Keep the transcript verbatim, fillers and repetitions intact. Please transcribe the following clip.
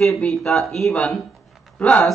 Beta E one plus.